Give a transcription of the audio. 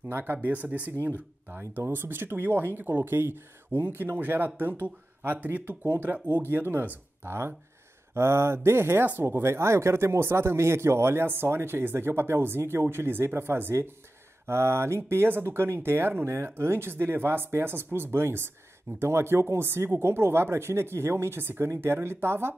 na cabeça de cilindro, tá? Então eu substituí o O-ring, coloquei um que não gera tanto atrito contra o guia do nozzle, tá? De resto, louco, velho, eu quero te mostrar também aqui, ó, olha só, né, esse daqui é o papelzinho que eu utilizei para fazer a limpeza do cano interno, né, antes de levar as peças para os banhos. Então aqui eu consigo comprovar para ti, né, que realmente esse cano interno ele tava